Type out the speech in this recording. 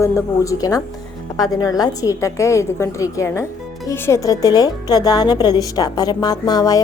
ഒന്ന് പൂജിക്കണം. അപ്പം അതിനുള്ള ചീട്ടൊക്കെ എഴുതിക്കൊണ്ടിരിക്കുകയാണ്. ഈ ക്ഷേത്രത്തിലെ പ്രധാന പ്രതിഷ്ഠ പരമാത്മാവായ